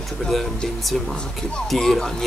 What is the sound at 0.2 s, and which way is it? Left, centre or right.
Speech, centre.